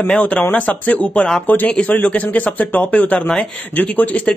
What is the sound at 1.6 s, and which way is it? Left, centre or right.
Speech, left.